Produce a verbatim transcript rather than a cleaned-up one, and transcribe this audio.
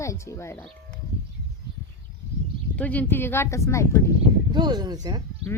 जायची बायला. तुझी आणि तिची गाठच नाही पडली. दोघ जणच आहे ना?